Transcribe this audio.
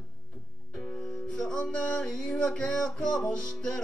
そんな言い訳をこぼしてる。